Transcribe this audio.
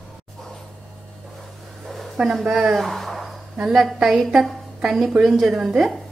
இப்போ நம்ம நல்லா டைட்டாக தண்ணி புழிஞ்சது வந்து.